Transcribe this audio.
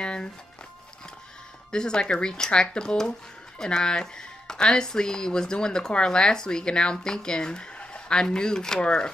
And this is like a retractable, and I honestly was doing the car last week, and now I'm thinking I knew for a